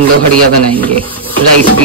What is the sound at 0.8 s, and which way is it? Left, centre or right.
Speech, centre.